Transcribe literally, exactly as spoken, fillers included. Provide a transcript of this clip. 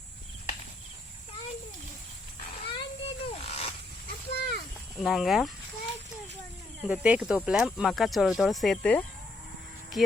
நாங்கள் இந்த தேக்கு தோப்பில் மக்காச்சோளத்தோடு சேர்த்து.